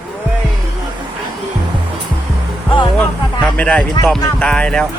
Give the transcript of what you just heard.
โอ้ถ้าไม่ได้พี่ต้อมนี่ตายแล้ว